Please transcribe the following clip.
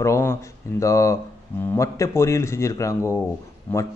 அப்புறம் இந்த மொட்டை பொரியல் செஞ்சுருக்குறாங்கோ.